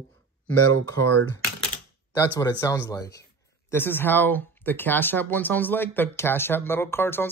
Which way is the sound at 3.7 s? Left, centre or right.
Left.